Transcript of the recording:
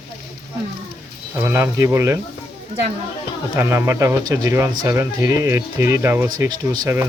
হুম। আপনার নাম কি বললেন? জান্নাত। তো তার নাম্বারটা হচ্ছে 017383662 7।